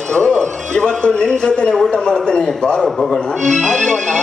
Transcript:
ಇವತ್ತು ನಿನ್ ಜೊತೆನೆ ಊಟ ಮಾಡ್ತೇನೆ, ಬಾರೋ ಹೋಗೋಣ. ಆಯ್ತು ಅಣ್ಣ.